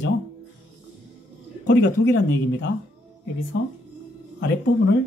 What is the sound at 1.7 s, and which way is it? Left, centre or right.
Speech, left.